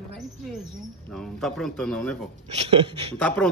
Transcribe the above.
Vai preso, hein? Não, não tá aprontando não, né, vó? Não tá aprontando.